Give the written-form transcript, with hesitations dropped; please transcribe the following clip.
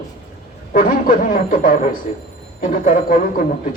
কঠিন কঠিন মুহূর্ত পার হয়েছে, কিন্তু তারা কলঙ্ক মুক্ত।